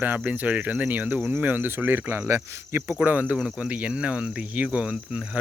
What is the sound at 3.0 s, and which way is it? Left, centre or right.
Speech, right.